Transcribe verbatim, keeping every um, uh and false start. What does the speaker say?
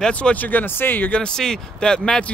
That's what you're gonna see. You're gonna see that Matthew